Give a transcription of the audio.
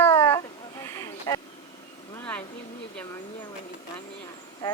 อ เมื่อไหร่พี่จะมาเยี่ยมกันอีกคะเนี่ย